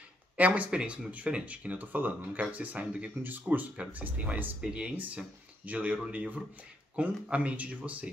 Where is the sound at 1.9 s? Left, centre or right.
Right.